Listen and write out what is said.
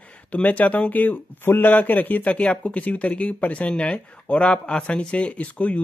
तो मैं चाहता हूं कि फुल लगा के रखिए ताकि आपको किसी भी तरीके की परेशानी ना आए और आप आसानी से इसको यूज।